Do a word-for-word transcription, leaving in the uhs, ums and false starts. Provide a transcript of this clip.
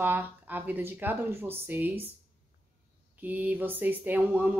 A vida de cada um de vocês, que vocês tenham um ano.